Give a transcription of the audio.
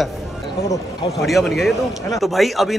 पकड़ो, खाओ बढ़िया बन गया ये तो। तो भाई अभी।